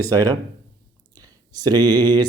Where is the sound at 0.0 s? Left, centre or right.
Centre.